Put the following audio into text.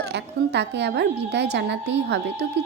এখন তাকে আবার বিদায় জানাতেই হবে। তো।